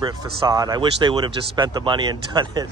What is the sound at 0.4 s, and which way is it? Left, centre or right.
Speech, centre.